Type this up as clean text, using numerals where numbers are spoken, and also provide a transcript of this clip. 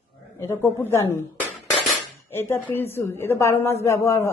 এটা কপুরদানি, এটা পিলসুজ, এটা 12 মাস ব্যবহার।